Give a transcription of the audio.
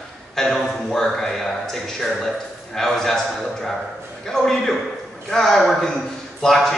heading home from work, I take a shared Lyft, and I always ask my Lyft driver, like, oh, what do you do? I'm like, oh, I work in blockchain.